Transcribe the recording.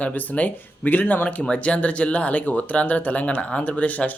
కనిపిస్తున్నాయి. మిగిలిన మనకి మధ్యాంధ్ర జిల్లా, అలాగే ఉత్తరాంధ్ర, తెలంగాణ, ఆంధ్రప్రదేశ్ రాష్ట్రం.